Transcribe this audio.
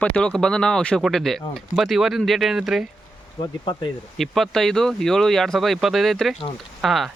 27ಕ್ಕೆ ಬಂದು ನಾವು ಔಷಧ ಕೊಟ್ಟಿದ್ದೆ. ಹ್ಞೂ. ಬಟ್ ಇವತ್ತಿನ ಡೇಟ್ ಏನೈತ್ರಿ? ಇವತ್ತು 25 ರೀ. 25/7/2025 ಐತ್ರಿ. ಹ್ಞೂ ರೀ. ಹಾಂ.